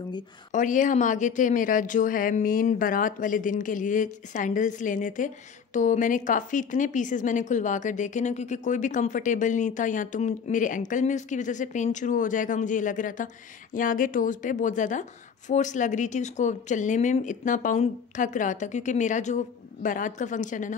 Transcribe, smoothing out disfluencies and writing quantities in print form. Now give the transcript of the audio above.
और ये हम आगे थे, मेरा जो है मेन बारात वाले दिन के लिए सैंडल्स लेने थे, तो मैंने काफ़ी इतने पीसेस मैंने खुलवा कर देखे ना, क्योंकि कोई भी कंफर्टेबल नहीं था। या तो मेरे एंकल में उसकी वजह से पेन शुरू हो जाएगा मुझे ये लग रहा था, या आगे टोज़ पे बहुत ज़्यादा फोर्स लग रही थी, उसको चलने में इतना पाउंड थक रहा था, क्योंकि मेरा जो बारात का फंक्शन है ना।